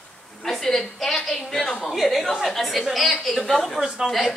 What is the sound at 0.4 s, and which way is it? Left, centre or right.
A woman's voice, centre.